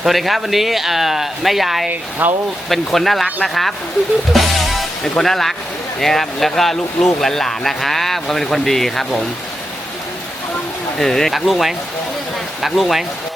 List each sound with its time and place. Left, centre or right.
0.0 s speech: centre
1.9 s speech: right
2.6 s speech: centre
4.3 s music: centre
5.1 s speech: centre
10.9 s speech: centre